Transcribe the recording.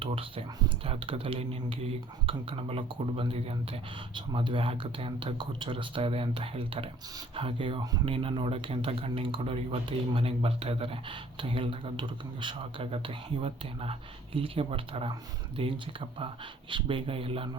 ತೋರಿಸ್ದೆ, ಜಾತಕದಲ್ಲಿ ನಿನಗೆ ಈ ಕಂಕಣ ಬಲ ಕೂಡಿ ಬಂದಿದೆ ಅಂತೆ, ಸೊ ಮದುವೆ ಆಗುತ್ತೆ ಅಂತ ಗೋಚರಿಸ್ತಾ ಇದೆ ಅಂತ ಹೇಳ್ತಾರೆ. ಹಾಗೆ ನಿನ್ನ ನೋಡೋಕ್ಕೆ ಅಂತ ಗಂಡಿನ ಕೊಡೋರು ಇವತ್ತೇ ಈ ಮನೆಗೆ ಬರ್ತಾ ಇದ್ದಾರೆ ಅಂತ ಹೇಳಿದಾಗ ದುರ್ಗಂಗೆ ಶಾಕ್ ಆಗುತ್ತೆ. ಇವತ್ತೇನಾ, ಇಲ್ಲಿಗೆ ಬರ್ತಾರಾ? ದೇನು ಚಿಕ್ಕಪ್ಪ ಇಷ್ಟು ಬೇಗ ಎಲ್ಲನೂ?